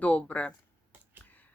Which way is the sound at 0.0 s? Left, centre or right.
Left.